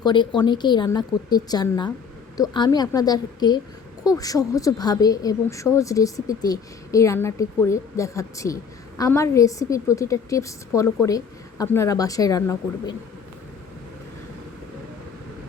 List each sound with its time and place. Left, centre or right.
0.0 s a woman's voice: centre